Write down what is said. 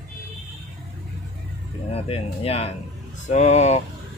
Tingnan natin. Ayan. So,